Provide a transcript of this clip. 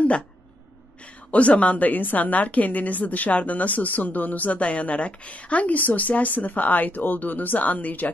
O zaman da insanlar kendinizi dışarıda nasıl sunduğunuza dayanarak hangi sosyal sınıfa ait olduğunuzu anlayacak.